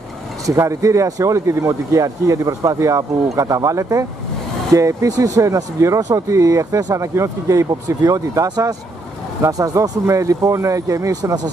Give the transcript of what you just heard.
Συγχαρητήρια σε όλη τη Δημοτική Αρχή για την προσπάθεια που καταβάλλετε. Και επίσης να συμπληρώσω ότι εχθές ανακοινώθηκε και η υποψηφιότητά σας. Να σας δώσουμε λοιπόν και εμείς να σας